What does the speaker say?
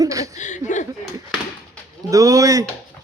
2।